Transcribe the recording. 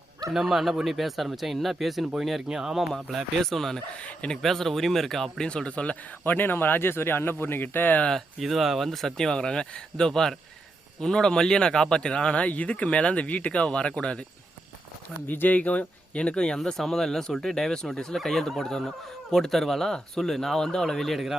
நம்ம அன்னபூர்ணி பேச ஆரம்பித்தேன். என்ன பேசின்னு போயினே இருக்கீங்க? ஆமாம் மாப்பிள்ள பேசுவேன் நான், எனக்கு பேசுகிற உரிமை இருக்குது அப்படின்னு சொல்லிட்டு சொல்ல உடனே நம்ம ராஜேஸ்வரி அன்னபூர்ணி கிட்ட இது வந்து சத்தியம் வாங்குறாங்க. இதோ பார், உன்னோட மல்லியை நான் காப்பாற்றிடுறேன், ஆனால் இதுக்கு மேலே அந்த வீட்டுக்கு அவ வரக்கூடாது, விஜய்க்கும் எனக்கும் எந்த சம்மதம் இல்லைன்னு சொல்லிட்டு டைவர்ஸ் நோட்டீஸில் கையெழுத்து போட்டு தரணும். போட்டு தருவாளா சொல்லு, நான் வந்து அவளை வெளியே எடுக்கிறேன்.